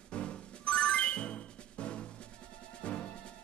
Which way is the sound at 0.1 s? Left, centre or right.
Left.